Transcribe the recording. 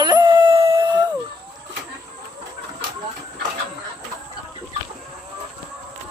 แล้ว